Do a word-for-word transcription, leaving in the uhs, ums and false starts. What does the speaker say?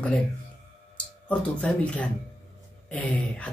Galeen horta family-kan.